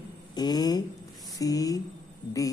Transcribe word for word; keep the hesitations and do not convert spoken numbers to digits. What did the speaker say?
A C D.